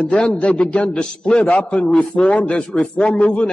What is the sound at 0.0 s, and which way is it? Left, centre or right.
A man's voice, centre.